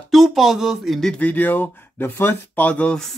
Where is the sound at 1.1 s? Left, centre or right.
Left.